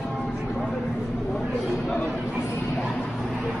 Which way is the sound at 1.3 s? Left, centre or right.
Centre.